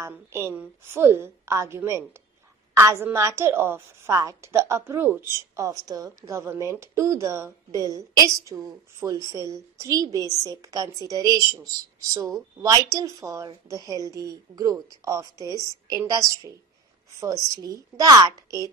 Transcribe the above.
Am in full argument. As a matter of fact, the approach of the government to the bill is to fulfill three basic considerations so vital for the healthy growth of this industry. Firstly, that it